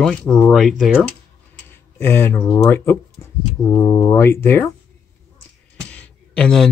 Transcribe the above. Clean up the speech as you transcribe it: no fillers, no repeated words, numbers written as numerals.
Joint right there, and right there. And then